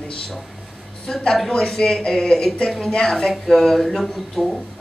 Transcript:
Les champs. Ce tableau est terminé avec le couteau.